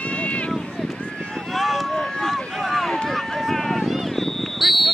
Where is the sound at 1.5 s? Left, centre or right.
Centre.